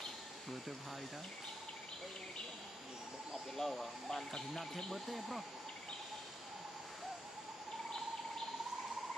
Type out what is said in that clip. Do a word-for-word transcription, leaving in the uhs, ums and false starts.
មើលទៅហើយតើ មកពីលើបាន កាពីណាត់ទេបើទេប្រុស។